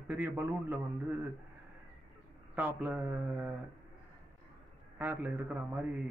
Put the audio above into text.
பெரிய பலூனில் வந்து டாப்பில் ஏரில் இருக்கிற மாதிரி.